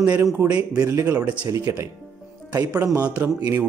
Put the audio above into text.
നേരം കൂടെ വിരലുകൾ അവിടെ ചലിക്കട്ടെ. കൈപ്പടം മാത്രം ഇനി.